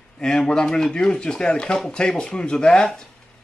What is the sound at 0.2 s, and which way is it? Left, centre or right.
Speech, centre.